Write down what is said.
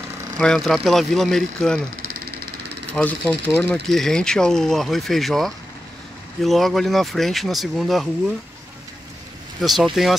Para entrar pela Vila Americana. Faz o contorno aqui rente ao Arroio Feijó. E logo ali na frente, na segunda rua, o pessoal tem o